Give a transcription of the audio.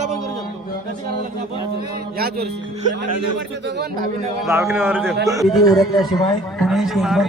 आपण करू शकतो. कधी करायचं लग्न आपण? याच वर्षी. भाविनावर. विधी उरकल्याशिवाय कोणीही स्टेजवर.